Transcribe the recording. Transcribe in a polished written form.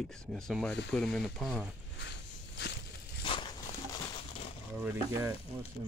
And somebody put them in the pond. I already got what's in